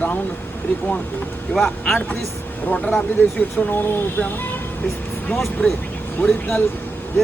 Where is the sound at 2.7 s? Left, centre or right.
Centre.